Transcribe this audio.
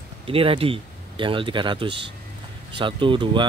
Ini ready yang L300. 1, 2,